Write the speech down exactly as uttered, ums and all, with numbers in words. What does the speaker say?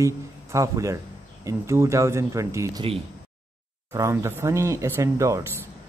Popular in two thousand twenty-three. From the funny anecdotes.